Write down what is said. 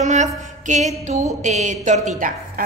Más que tu tortita.